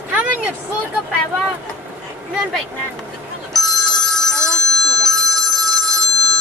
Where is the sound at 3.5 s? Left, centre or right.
Centre.